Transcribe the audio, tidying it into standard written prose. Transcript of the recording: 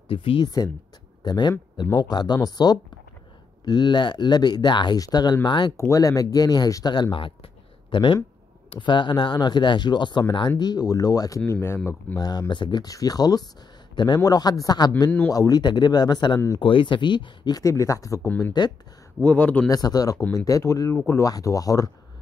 فيه سنت. تمام. الموقع ده نصاب، لا بإيداع هيشتغل معاك ولا مجاني هيشتغل معاك. تمام. فأنا كده هشيله أصلا من عندي، واللي هو اكني ما سجلتش فيه خالص. تمام. ولو حد سحب منه أو ليه تجربه مثلا كويسة فيه يكتب لي تحت في الكومنتات، وبرضه الناس هتقرا الكومنتات، وكل واحد هو حر.